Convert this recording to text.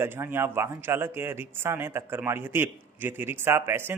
અજાણ્યા વાહન ચાલકે રિક્ષાને ટક્કર મારી હતી, જેથી રિક્ષા પેસેન્જર.